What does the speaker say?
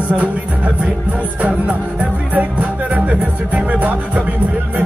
जरूरी है weight lose करना। एवरीडे घूमते रहते हैं सिटी में बाहर, कभी मेल में।